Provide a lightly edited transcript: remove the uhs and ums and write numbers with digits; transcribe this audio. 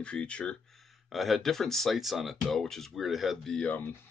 Feature. I had different sights on it though, which is weird. It had the